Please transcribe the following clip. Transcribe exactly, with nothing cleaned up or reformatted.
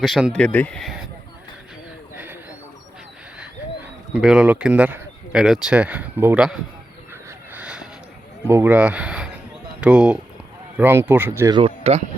Location দিয়ে দিই। বেহুলা লক্ষিন্দর, এটা হচ্ছে বগুড়া, বগুড়া টু রংপুর যে রোডটা।